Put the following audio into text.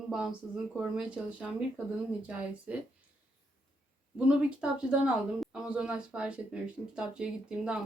Bağımsızlığını korumaya çalışan bir kadının hikayesi. Bunu bir kitapçıdan aldım. Amazon'dan sipariş etmemiştim. Kitapçıya gittiğimde almıştım.